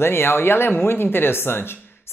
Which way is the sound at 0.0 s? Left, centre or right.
Left.